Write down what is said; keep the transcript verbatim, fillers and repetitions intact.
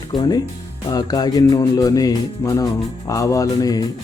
పెట్టుకొని ఆ కాగిన నూనెలోని మనం ఆవాలని.